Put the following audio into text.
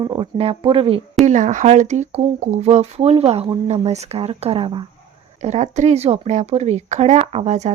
उठण्यापूर्वी तिला हळदी कुंकू व फूल वाहून नमस्कार करावा. रात्री झोपण्यापूर्वी खड्या आवाजात.